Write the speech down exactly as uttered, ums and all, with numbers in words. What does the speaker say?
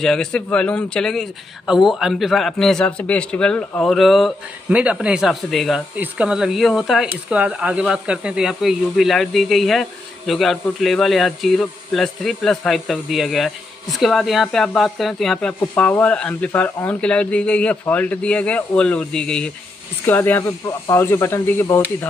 जाएगा, सिर्फ वॉल्यूम चलेगी। अब वो एम्पलीफायर अपने हिसाब से बेस ट्रेबल और मिड अपने हिसाब से देगा। तो इसका मतलब ये होता है। इसके बाद आगे बात करते हैं तो यहाँ पे यूवी लाइट दी गई है जो कि आउटपुट लेवल यहाँ zero plus three plus five तक दिया गया है। इसके बाद यहाँ पे आप बात करें तो यहाँ पे आपको power amplifier on की लाइट दी गई है, फॉल्ट दिया गया, ओवरलोड दी गई है। इसके बाद यहाँ पे पावर जो बटन दी गई बहुत ही।